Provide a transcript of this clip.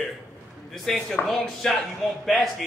This ain't your long shot you won't basket.